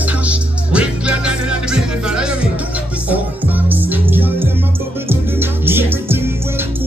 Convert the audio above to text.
Winkler in the building, man. How you mean? Oh. Yeah.